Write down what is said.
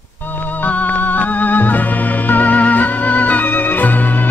(no speech)